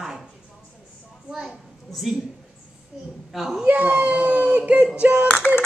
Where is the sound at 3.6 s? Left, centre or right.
Right.